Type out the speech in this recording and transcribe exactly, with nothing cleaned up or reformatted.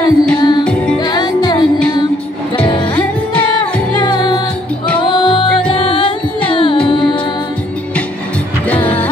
Lang, dahan-dahan lang, dahan-dahan lang, oh, dahan lang.